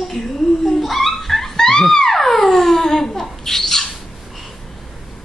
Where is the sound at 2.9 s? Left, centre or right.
Left.